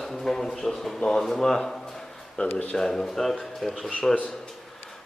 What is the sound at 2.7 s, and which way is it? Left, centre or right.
Speech, centre.